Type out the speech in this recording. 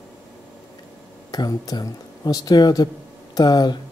Kanten. Man stöder där.